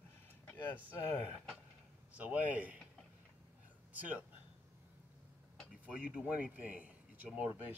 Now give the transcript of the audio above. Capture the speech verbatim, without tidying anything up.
Yes, sir. So, hey, tip. Before you do anything, get your motivation.